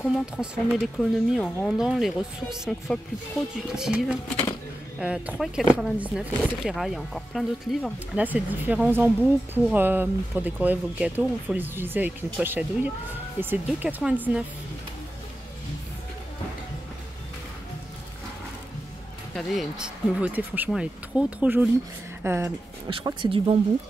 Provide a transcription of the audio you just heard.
Comment transformer l'économie en rendant les ressources 5 fois plus productives. 3,99 €, etc. Il y a encore plein d'autres livres. Là, c'est différents embouts pour décorer vos gâteaux. Il faut les utiliser avec une poche à douille. Et c'est 2,99 €. Regardez, il y a une petite nouveauté. Franchement, elle est trop trop jolie. Je crois que c'est du bambou.